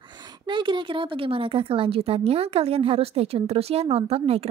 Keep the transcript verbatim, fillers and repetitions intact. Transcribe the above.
Nah, kira-kira bagaimanakah kelanjutannya? Kalian harus stay tune terus ya nonton Naik.